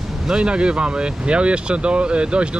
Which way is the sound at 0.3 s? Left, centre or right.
Right.